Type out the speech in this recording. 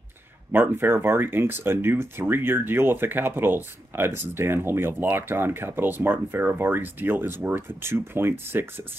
Martin Fehervary inks a new 3-year deal with the Capitals. Hi, this is Dan Holme of Locked On Capitals. Martin Fehervary's deal is worth $2.6